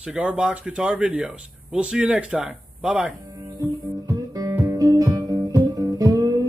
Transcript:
Cigar Box Guitar Videos. We'll see you next time. Bye-bye.